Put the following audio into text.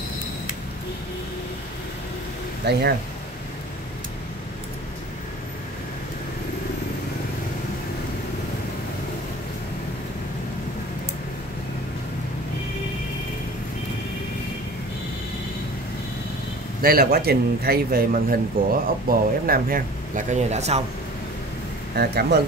Đây ha. Đây là quá trình thay về màn hình của Oppo F5 ha, là coi như đã xong. Cảm ơn.